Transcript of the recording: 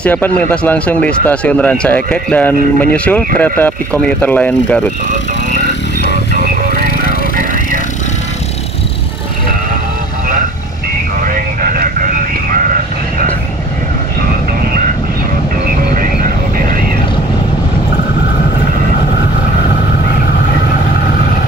Persiapan melintas langsung di stasiun Rancaekek dan menyusul kereta api Commuter Line Garut.